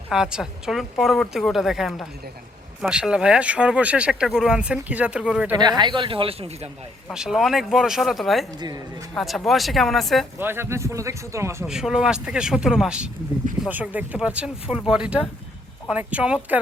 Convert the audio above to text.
আচ্ছা, চলুন পরবর্তী গরুটা দেখাই আমরা। জি, দেখেন। মাশাআল্লাহ ভাইয়া, সর্বশেষ একটা গরু আনছেন, কি জাতের গরু এটা ভাইয়া? এটা হাই কোয়ালিটি হলস্টেইন ফ্রিজিয়ান ভাই। মাশাআল্লাহ, অনেক বড় সড়ো তো ভাই। জি জি জি। আচ্ছা, বয়সে কেমন আছে? বয়স আপনার 16 থেকে 17 মাস হবে। 16 মাস থেকে 17 মাস। দর্শক দেখতে পাচ্ছেন ফুল বডিটা অনেক চমৎকার।